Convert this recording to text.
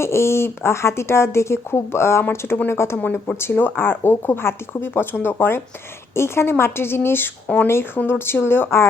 এই হাতিটা দেখে খুব আমার ছোটো বোনের কথা মনে পড়ছিল, আর ও খুব হাতি খুবই পছন্দ করে। এইখানে মাটির জিনিস অনেক সুন্দর ছিল। আর।